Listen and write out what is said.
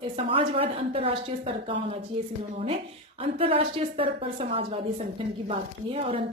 समाजवाद अंतर्राष्ट्रीय स्तर का होना चाहिए, इसलिए उन्होंने अंतर्राष्ट्रीय स्तर पर समाजवादी संगठन की बात की है और।